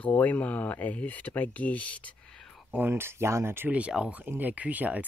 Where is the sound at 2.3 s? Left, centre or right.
Centre.